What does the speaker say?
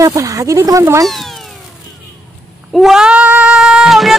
Apa lagi nih teman-teman? Wow, lihat.